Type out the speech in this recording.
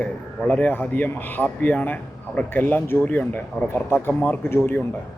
വളരെ അധികം ഹാപ്പിയാണ്. അവർക്കെല്ലാം ജോലിയുണ്ട്, അവരുടെ ഭർത്താക്കന്മാർക്ക് ജോലിയുണ്ട്.